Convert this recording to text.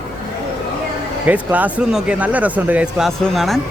Guys, class room നോക്കിയാൽ നല്ല രസമുണ്ട് guys class room കാണാൻ.